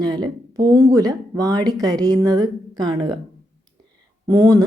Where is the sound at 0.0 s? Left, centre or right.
Centre.